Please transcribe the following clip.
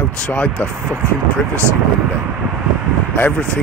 Outside the fucking privacy window. Everything.